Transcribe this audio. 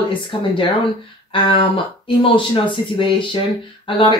Is coming down. Emotional situation. A lot of